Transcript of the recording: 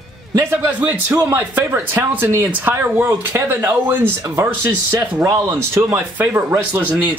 Next up, guys, we had two of my favorite talents in the entire world, Kevin Owens versus Seth Rollins. Two of my favorite wrestlers in the